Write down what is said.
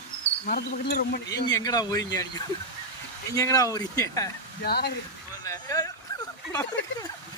மரத்து பக்கத்துல ரொம்ப. நீங்க எங்கடா போறீங்க? அடிக்கும். நீங்க எங்கடா போறீங்க? யாரு?